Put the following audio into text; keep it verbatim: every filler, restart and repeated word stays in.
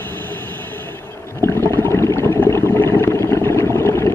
(no speech)